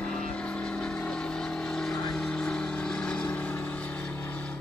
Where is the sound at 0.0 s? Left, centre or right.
Centre.